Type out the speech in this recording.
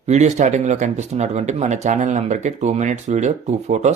Video స్టార్టింగ్లో కనిపిస్తున్నటువంటి మన ఛానల్ నెంబర్కి 2 minutes video, 2 photos.